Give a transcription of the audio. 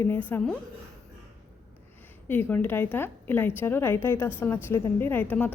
తినేసాము. ఇదిగోండి రైతా ఇలా ఇచ్చారు. రైతా అయితే అస్సలు నచ్చలేదండి. రైతా మాత్రం.